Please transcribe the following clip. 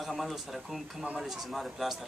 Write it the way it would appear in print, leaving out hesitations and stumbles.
عمل ورسره کوم کوم عمل چې زما د پلار سره.